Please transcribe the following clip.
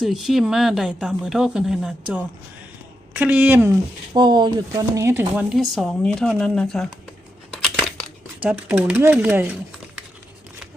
ซื้อครีมมาได้ตามเบอร์โทรขึ้นให้หน้าจอ ครีมโปรอยู่ตอนนี้ถึงวันที่2นี้เท่านั้นนะคะ จัดโปรเรื่อยๆ